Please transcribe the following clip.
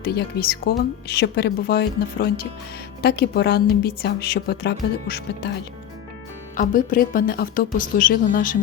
Як військовим, що перебувають на фронті, так і пораненим бійцям, що потрапили у шпиталь. Аби придбане авто послужило нашим